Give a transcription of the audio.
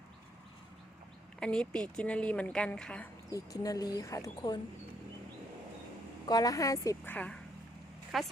อันนี้ปีกกินนารีเหมือนกันค่ะ ปีกกินนารีค่ะทุกคน กอละ50ค่ะ